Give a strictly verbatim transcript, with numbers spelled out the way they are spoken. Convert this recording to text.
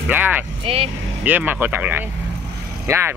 Blas. Eh. Bien majo está Blas. Eh. Blas.